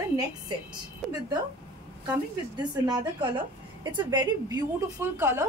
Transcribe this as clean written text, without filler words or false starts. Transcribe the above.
The next set with the coming with this another color. It's a very beautiful color.